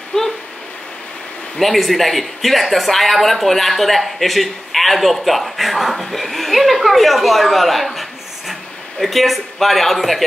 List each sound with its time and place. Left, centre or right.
0.1 s speech: left
1.6 s speech: centre